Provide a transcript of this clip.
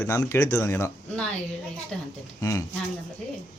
ನಾನು ಕೇಳಿದ್ದೆ ನಾನು ಏನೋ. ನಾ ಇಷ್ಟ ಅಂತೇನೆ. ಹ್ಯಾಂಗಂದ್ರಿ.